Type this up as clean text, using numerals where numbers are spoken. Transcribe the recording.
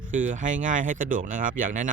คือให้ง่ายให้สะดวกนะครับ อยากแนะนำ